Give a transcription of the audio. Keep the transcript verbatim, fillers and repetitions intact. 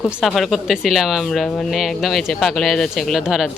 খুব সাফার করতেছিলাম আমরা, মানে একদম এই যে পাগল হয়ে যাচ্ছে এগুলো ধরার।